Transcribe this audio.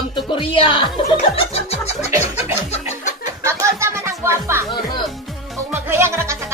To Korea. Magunsa man ang gwapa. Kung maghayang ra ka sa.